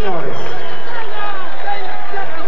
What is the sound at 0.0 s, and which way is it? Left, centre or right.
Run, left.